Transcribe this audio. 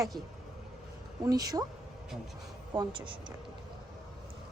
একই 1950 টাকা।